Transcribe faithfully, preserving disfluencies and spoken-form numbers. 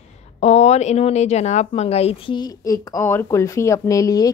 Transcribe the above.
और इन्होंने जनाब मंगाई थी एक और कुल्फ़ी अपने लिए।